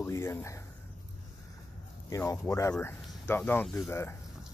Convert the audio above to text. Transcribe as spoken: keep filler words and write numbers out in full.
And, you know, whatever. Don't, don't do that.